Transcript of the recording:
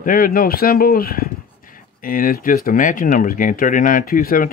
There's no symbols, and it's just a matching numbers game. 39, 2, 17.